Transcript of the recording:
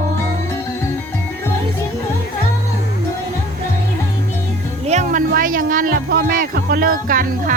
เลี้ยงมันไว้อย่างนั้นแล้วพ่อแม่เขาก็เลิกกันค่ะ